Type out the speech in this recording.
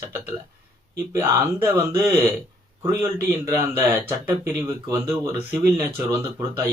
சட்டத்தில். இப்போ அந்த வந்து குரூயல்டி என்ற அந்த சட்டப்பிரிவுக்கு வந்து ஒரு சிவில் நேச்சர் வந்து கொடுத்தா.